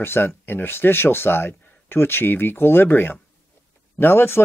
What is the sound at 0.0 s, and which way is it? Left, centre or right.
Speech, left.